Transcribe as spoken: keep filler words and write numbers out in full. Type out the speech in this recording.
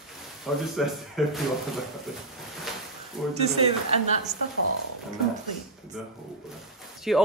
I've just said to everyone about this. What do you To say, and that's the haul. And that's Complete. the haul. You.